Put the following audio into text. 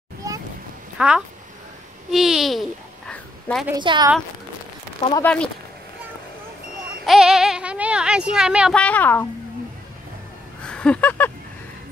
好，一，来，等一下哦，妈妈帮你。哎哎哎，还没有，爱心还没有拍好。